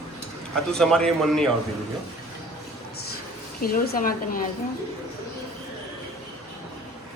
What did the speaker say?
આ તું સમારી એ મન નહીં આવતી હતી. ખીલું સમારતા નહીં આવતું.